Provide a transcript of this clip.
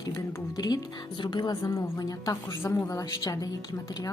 Потрібен був дріт, зробила замовлення. Також замовила ще деякі матеріали.